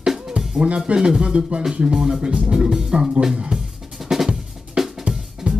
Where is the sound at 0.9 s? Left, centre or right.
Right.